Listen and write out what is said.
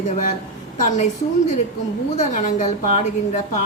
தன்னை சூழ்ந்திருக்கும் பூதகணங்கள் பாடுகின்ற.